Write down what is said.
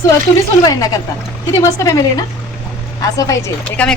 तुम्ही सुनबाईंना करता. किती मस्त फॅमिली आहे ना, असं पाहिजे एकामेका.